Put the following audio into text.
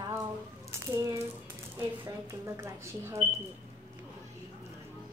Dog hand, and so it can look like she holding it.